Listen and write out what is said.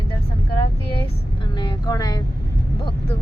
દર્શન કરાવતી રહીશ અને ઘણા ભક્ત.